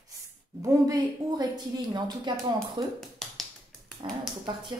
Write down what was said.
Bombé ou rectiligne, mais en tout cas pas en creux. Il faut partir.